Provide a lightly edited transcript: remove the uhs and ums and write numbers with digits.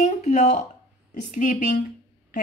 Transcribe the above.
لو sleeping؟